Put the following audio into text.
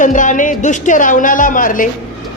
चंद्राने दुष्ट रावणाला मारले.